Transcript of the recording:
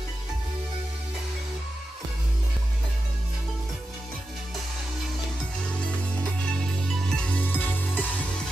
(no speech)